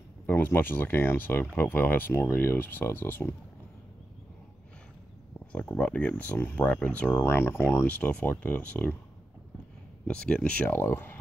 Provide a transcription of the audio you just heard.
Film as much as I can, so hopefully I'll have some more videos besides this one. Looks like we're about to get into some rapids or around the corner and stuff like that, so it's getting shallow.